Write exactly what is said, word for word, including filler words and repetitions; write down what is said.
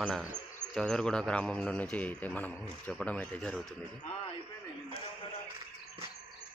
మన చౌదరిగూడ గ్రామం నుంచి అయితే మనము చెప్పడం అయితే జరుగుతుంది ఇది.